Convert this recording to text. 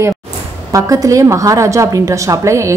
பக்கத்துலேயே மகாராஜா அப்படின்ற ஷாப்பில்.